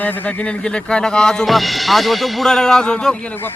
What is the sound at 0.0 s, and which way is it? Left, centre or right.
Speech, left.